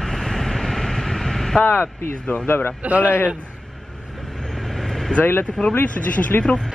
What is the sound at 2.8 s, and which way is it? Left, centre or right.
Speech, right.